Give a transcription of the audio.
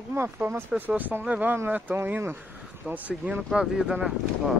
De alguma forma as pessoas estão levando, né? Estão indo, estão seguindo com a vida, né? Ó.